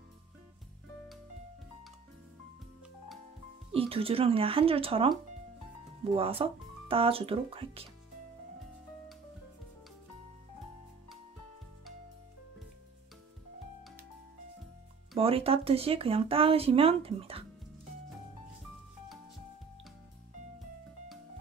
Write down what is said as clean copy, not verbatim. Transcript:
이 두 줄은 그냥 한 줄처럼 모아서 따주도록 할게요. 머리 땄듯이 그냥 따으시면 됩니다.